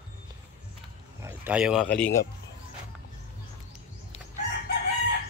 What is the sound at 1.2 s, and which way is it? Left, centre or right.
Speech, centre.